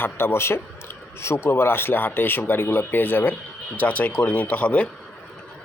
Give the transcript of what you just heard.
হাটটা বসে। শুক্রবার আসলে হাটে এইসব গাড়িগুলো পেয়ে যাবেন, যাচাই করে নিতে হবে।